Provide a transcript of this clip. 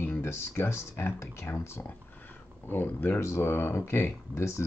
Discussed at the council. Oh, there's okay. This